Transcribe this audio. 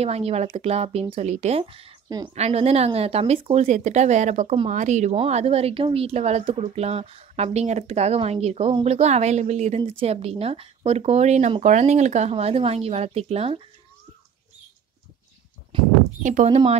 வாங்கி வளர்த்துக்கலாம் அப்படின்னு சொல்லிட்டு. அண்ட் வந்து நாங்கள் தம்பி ஸ்கூல் சேர்த்துட்டா வேறு பக்கம் மாறிடுவோம். அது வரைக்கும் வீட்டில் வளர்த்து கொடுக்கலாம் அப்படிங்கிறதுக்காக வாங்கியிருக்கோம். உங்களுக்கும் அவைலபிள் இருந்துச்சு அப்படின்னா ஒரு கோழி நம்ம குழந்தைங்களுக்காகவாவது வாங்கி வளர்த்திக்கலாம். இப்போ வந்து.